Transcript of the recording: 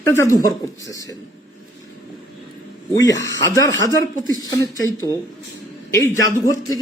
জাদুঘর করতেছেন, ওই হাজার হাজার প্রতিষ্ঠানের চাইতো এই জাদুঘর থেকে।